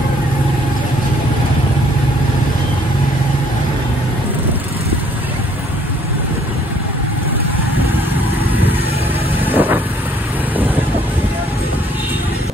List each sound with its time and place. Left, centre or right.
9.5 s vehicle: centre